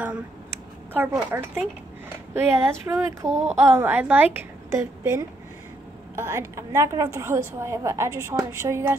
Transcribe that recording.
cardboard art thing. So yeah, that's really cool. I like the bin. I'm not gonna throw this away, but I just want to show you guys.